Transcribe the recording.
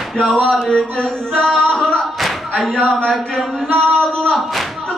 يا والد الزهرة أيامك الناظرة.